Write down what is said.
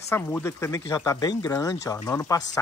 Essa muda aqui também que já tá bem grande, ó, no ano passado.